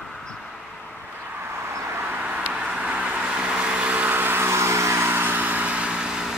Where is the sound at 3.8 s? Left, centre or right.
Right.